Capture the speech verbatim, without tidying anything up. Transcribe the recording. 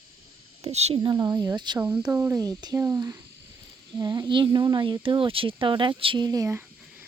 Tự chỉ nó lo yếu chống đâu lì theo ít nó nó yếu tư chỉ tao đã chi liền.